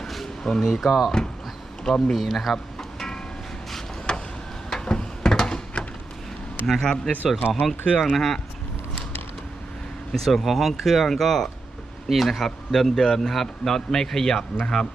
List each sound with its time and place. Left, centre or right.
0.6 s speech: centre
1.2 s a sound: centre
1.8 s a man's voice: centre
2.1 s speech: centre
2.7 s music: centre
4.1 s a sound: left
6.7 s a man's voice: centre
7.5 s a man's voice: centre
10.1 s a man's voice: centre